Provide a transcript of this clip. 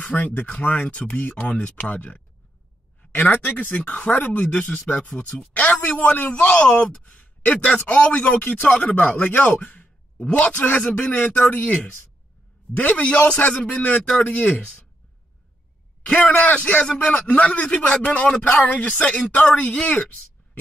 Frank declined to be on this project. And I think it's incredibly disrespectful to everyone involved if that's all we gonna keep talking about. Like, yo, Walter hasn't been there in 30 years. David Yost hasn't been there in 30 years. Karen Ashley hasn't been, none of these people have been on the Power Rangers set in 30 years.